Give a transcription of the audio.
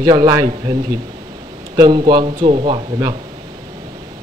叫 light painting，灯光作画有没有？